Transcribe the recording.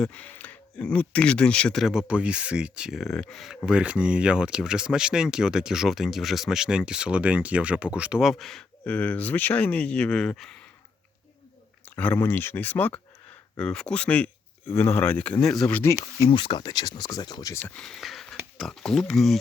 Ну, тиждень ще треба повісити. Верхні ягодки вже смачненькі, отакі жовтенькі вже смачненькі, солоденькі, я вже покуштував. Звичайний гармонічний смак, вкусний виноградик. Не завжди і муската, чесно сказати, хочеться. Так, клубничка.